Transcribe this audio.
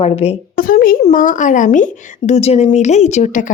পারবে। প্রথমেই মা আর আমি দুজনে মিলে ইঁচড়টা।